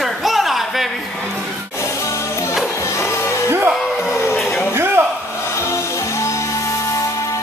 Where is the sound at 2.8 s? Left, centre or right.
Left.